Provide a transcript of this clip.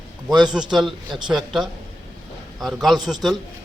Boys hostel 101টা R girls hostel.